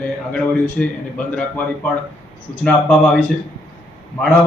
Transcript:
આંગણવાડીઓ છે એને બંધ રાખવાની પણ સૂચના આપવામાં આવી છે. માણાવદર.